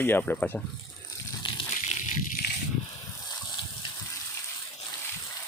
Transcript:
ગયા આપણે પાછા.